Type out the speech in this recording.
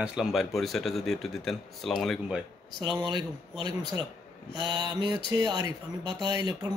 আসলাম, ভাইয়ের পরিচয়টা যদি একটু দিতেন। আসসালামু আলাইকুম ভাই। সালামু আলাইকুম। ওয়ালাইকুম সালাম। আমি হচ্ছে আরিফ, আমি বাতা ইলেকট্রন।